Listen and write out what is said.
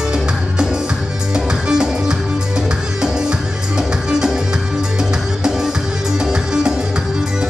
(no speech)